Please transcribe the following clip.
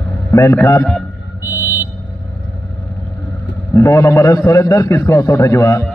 ᱢᱮᱱᱠᱷᱟᱱ 2 नंबर रे सुरेंद्र किसको शॉट हजुआ।